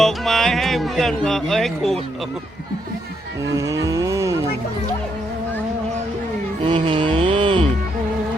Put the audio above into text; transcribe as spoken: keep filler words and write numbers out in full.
อกไม้ให้เพื่อนเขาเอ้ยให้ครูเขา อืม อืม